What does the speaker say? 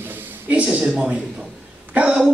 Ese es el momento. Cada uno.